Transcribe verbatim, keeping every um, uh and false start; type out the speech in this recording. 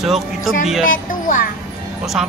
Itu biar Sampai tua. Kok sampai.